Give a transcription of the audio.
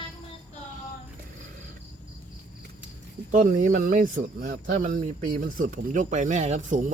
ต้นนี้มันไม่สุดนะครับ ถ้ามันมีปีมันสุดผมยกไปแน่ครับสูง